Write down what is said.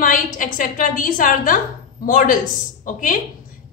Might, etc. These are the modals. Okay.